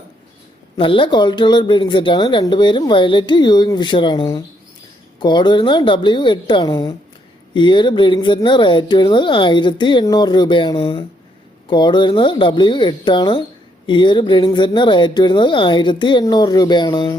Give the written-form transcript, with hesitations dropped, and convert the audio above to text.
നല്ല ക്വാളിറ്റി ഉള്ള ഒരു ബ്രീഡിംഗ് സെറ്റാണ്. രണ്ടുപേരും വയലറ്റ് യൂയിങ് ഫിഷറാണ്. കോഡ് വരുന്നത് W8 ആണ്. ഈ ഒരു ബ്രീഡിംഗ് സെറ്റിന് റേറ്റ് വരുന്നത് 1800 രൂപയാണ്. കോഡ് വരുന്നത് W8 ആണ്. ഈ ഒരു ബ്രീഡിംഗ് സെറ്റിന് റേറ്റ് വരുന്നത് 1800 രൂപയാണ്.